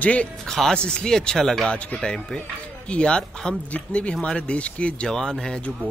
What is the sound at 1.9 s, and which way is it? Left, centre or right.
Speech, centre.